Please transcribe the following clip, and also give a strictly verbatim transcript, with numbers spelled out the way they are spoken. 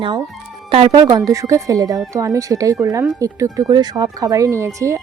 নাও, তারপর গন্ধ শুকে ফেলে দাও। তো আমি সেটাই করলাম, একটু একটু করে সব খাবারই নিয়েছি।